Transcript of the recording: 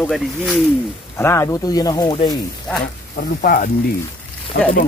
Gadis i. Ala do tu ia na ho dai. Parlupaan di. Jadi.